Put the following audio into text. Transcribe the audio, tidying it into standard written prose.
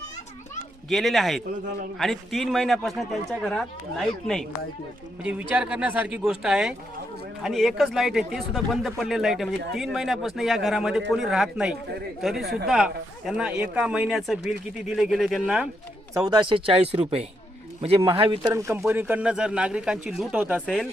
गेलेले आहेत आणि 3 महिन्यापासून त्यांच्या घरात लाईट नाही. म्हणजे विचार करण्यासारखी गोष्ट आहे. आणि एकच लाईट आहे, ते सुद्धा बंद पडलेलं लाईट आहे. म्हणजे 3 महिन्यापासून या घरामध्ये कोणी राहत नाही, तरी सुद्धा त्यांना एका महिन्याचं बिल किती दिले गेले त्यांना? 1440 रुपये. म्हणजे महावितरण कंपनीकडनं जर नागरिकांची लूट होत असेल.